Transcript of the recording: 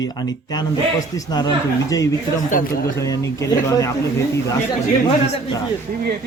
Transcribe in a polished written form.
आणि त्यानंतर 35 नारळांचो विजय विक्रम पंकज गोसावी यांनी केलेलो आणि आपल्या ती रास पडलेली दिसता.